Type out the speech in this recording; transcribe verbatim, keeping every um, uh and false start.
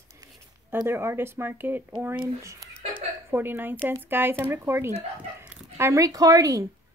Other Artist Market orange, forty-nine cents. Guys, I'm recording. I'm recording.